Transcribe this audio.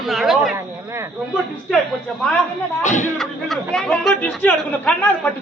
ரொம்ப டிஸ்டி ஆகி போச்சம்மா. ரொம்ப டிஸ்டி எடுக்கணும். கண்ணார் பட்டு.